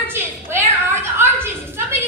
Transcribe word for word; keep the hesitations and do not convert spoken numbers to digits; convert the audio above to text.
Arches, where are the arches? If something